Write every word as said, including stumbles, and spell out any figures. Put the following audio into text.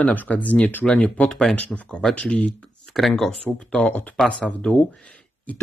Na przykład znieczulenie podpajęczynówkowe, czyli w kręgosłup, to od pasa w dół. I to